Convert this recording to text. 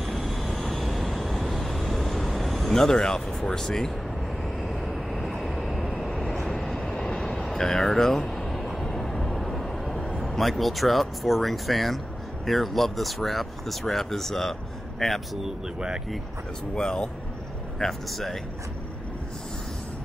Another Alpha 4C. Gallardo. Mike Wiltrout, 4-ring fan here. Love this wrap. This wrap is absolutely wacky as well, have to say.